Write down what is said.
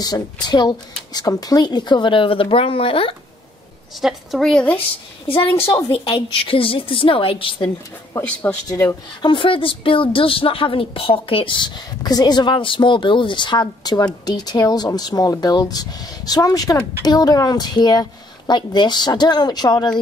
Until it's completely covered over the brown like that. Step 3 of this is adding sort of the edge, because if there's no edge, then what are you supposed to do? I'm afraid this build does not have any pockets, because it is a rather small build. It's hard to add details on smaller builds. So I'm just going to build around here like this. I don't know which order.